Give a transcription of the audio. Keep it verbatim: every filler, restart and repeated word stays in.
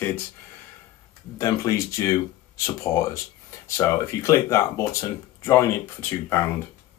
Kids, then please do support us. So if you click that button, join it for two pounds.